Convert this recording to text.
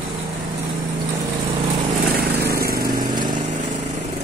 (no speech)